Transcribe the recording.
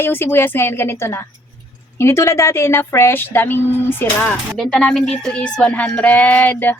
Yung sibuyas ngayon ganito na. Hindi tulad dati na fresh, daming sira. Benta namin dito is 100.